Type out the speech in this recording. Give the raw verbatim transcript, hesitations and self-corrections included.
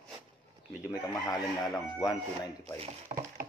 Medyo may kamahalan nga lang, one two ninety-five.